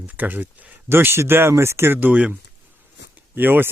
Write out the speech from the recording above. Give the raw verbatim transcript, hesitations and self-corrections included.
Кажуть, дощ іде, ми скирдуємо. І ось.